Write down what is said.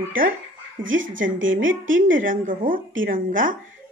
जिस झंडे में तीन रंग हो तिरंगा।